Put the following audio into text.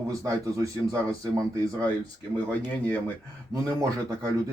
Ви знаєте, з усім зараз цим антиізраїльськими гоненнями, ну не може така людина.